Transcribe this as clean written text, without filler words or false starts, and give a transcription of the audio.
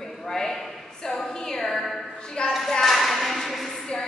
Right? So here, she got that, and then she was just staring.